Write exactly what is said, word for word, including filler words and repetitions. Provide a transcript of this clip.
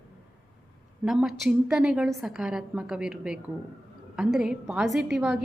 ನಮ್ಮ ಚಿಂತನೆಗಳು ಸಕಾರಾತ್ಮಕವಿರಬೇಕು. ಅಂದರೆ ಪಾಸಿಟಿವ್ ಆಗಿ.